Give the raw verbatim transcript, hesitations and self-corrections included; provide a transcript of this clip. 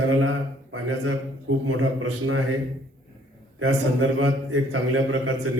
शहराला पाण्याचा खूप मोठा प्रश्न आहे. त्या संदर्भात एक चांगल्या प्रकारचं.